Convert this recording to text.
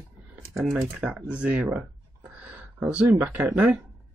and make that 0. I'll zoom back out now.